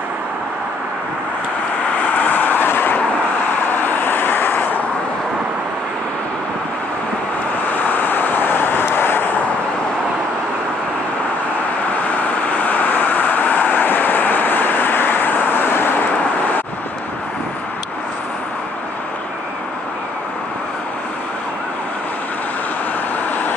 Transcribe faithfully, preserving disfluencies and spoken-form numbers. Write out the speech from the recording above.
(no speech)